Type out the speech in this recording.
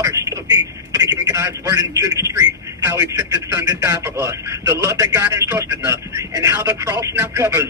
Still beats, taking God's word into the streets, how he sent his son to die for us, the love that God entrusted in us, and how the cross now covers.